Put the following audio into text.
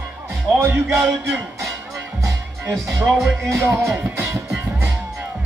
All you gotta do is throw it in the hole.